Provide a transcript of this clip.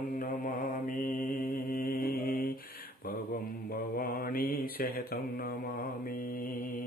Namami. भवं भवानी सहितं नमामि।